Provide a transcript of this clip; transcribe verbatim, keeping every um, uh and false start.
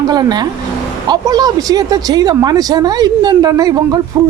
என்ன அவ்வளோ விஷயத்தை செய்த மனுஷனை இந்த இவங்கள்.